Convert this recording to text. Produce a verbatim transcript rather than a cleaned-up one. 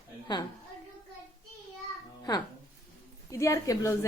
ಹಾ ಹಾ, ಇದು ಯಾರಕ್ಕೆ ಬ್ಲೌಸ್?